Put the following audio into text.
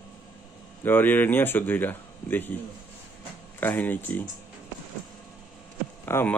দেওয়ার নিয়ে আসো ধইরা, দেখি কাহিনী কি।